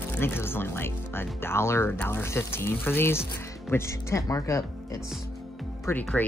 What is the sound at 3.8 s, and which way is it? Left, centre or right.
Speech, left.